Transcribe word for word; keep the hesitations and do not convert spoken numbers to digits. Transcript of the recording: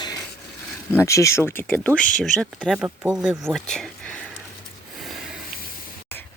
Наче йшов тільки дощ, і вже треба поливати.